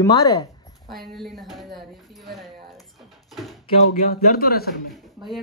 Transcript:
बीमार है? फाइनली नहाने जा रही है, फीवर है यार इसको। क्या हो गया? दर्द हो रहा है सर में? भैया।